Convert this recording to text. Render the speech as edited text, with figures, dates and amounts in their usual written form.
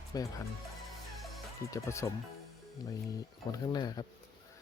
แม่พันธุ์ ที่จะผสม ในวันข้างหน้าครับ